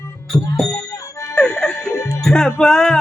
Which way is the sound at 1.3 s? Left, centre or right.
Centre.